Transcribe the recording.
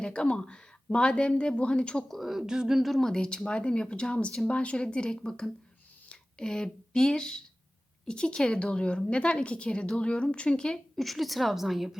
Ama bademde bu hani çok düzgün durmadığı için, badem yapacağımız için ben şöyle direkt bakın 1 2 kere doluyorum. Neden 2 kere doluyorum? Çünkü üçlü trabzan yapacağım.